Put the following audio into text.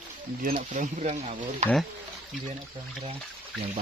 Dia nak berang-berang ngawur. Hah? Dia nak berang-berang. Yang.